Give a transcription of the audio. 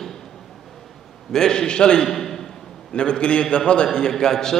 Meeshii shalay nabadgelyo darrada iyo gaajada.